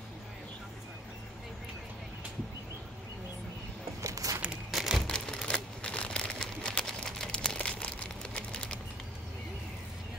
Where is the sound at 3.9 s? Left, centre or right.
Right.